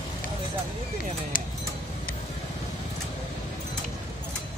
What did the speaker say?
Beda itu ya.